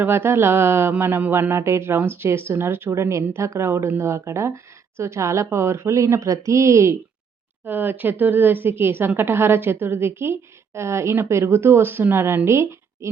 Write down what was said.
తర్వాత మనం 108 రౌండ్స్ చేస్తున్నారు. చూడండి ఎంత క్రౌడ్ ఉందో అక్కడ. సో చాలా పవర్ఫుల్. ఈయన ప్రతి చతుర్దశికి, సంకటహర చతుర్థికి ఈయన పెరుగుతూ వస్తున్నారండి.